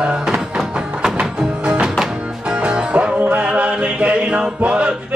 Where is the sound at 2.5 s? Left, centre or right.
Right.